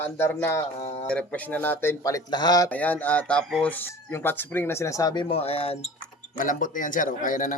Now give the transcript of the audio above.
Andar na, refresh na natin, palit lahat. Ayan, tapos yung clutch spring na sinasabi mo, ayan, malambot na yan, sir. O, kaya na ng